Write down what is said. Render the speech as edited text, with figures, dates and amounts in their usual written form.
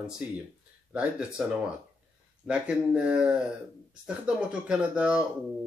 الفرنسية لعدة سنوات، لكن استخدمته كندا.